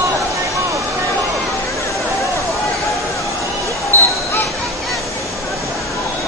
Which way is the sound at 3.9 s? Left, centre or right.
Left.